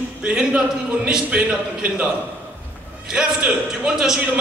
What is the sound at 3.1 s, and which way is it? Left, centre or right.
Speech, centre.